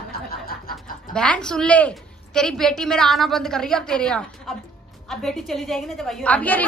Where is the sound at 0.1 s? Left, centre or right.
Left.